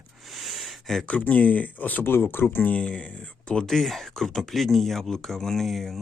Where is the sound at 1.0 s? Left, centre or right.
Left.